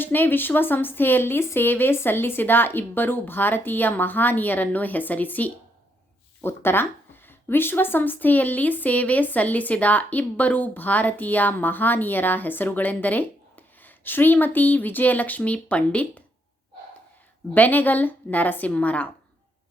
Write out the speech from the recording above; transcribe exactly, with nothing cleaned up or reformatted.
ಪ್ರಶ್ನೆ, ವಿಶ್ವಸಂಸ್ಥೆಯಲ್ಲಿ ಸೇವೆ ಸಲ್ಲಿಸಿದ ಇಬ್ಬರು ಭಾರತೀಯ ಮಹಾನೀಯರನ್ನು ಹೆಸರಿಸಿ. ಉತ್ತರ: ವಿಶ್ವಸಂಸ್ಥೆಯಲ್ಲಿ ಸೇವೆ ಸಲ್ಲಿಸಿದ ಇಬ್ಬರು ಭಾರತೀಯ ಮಹಾನೀಯರ ಹೆಸರುಗಳೆಂದರೆ ಶ್ರೀಮತಿ ವಿಜಯಲಕ್ಷ್ಮಿ ಪಂಡಿತ್, ಬೆನೆಗಲ್ ನರಸಿಂಹರಾವ್.